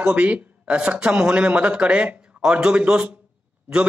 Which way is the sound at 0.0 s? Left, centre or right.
Right.